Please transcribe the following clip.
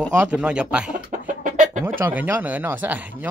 Ob tug no yuav pais, kuv muab tso nkawd nyob ntawm no xwb, nyob.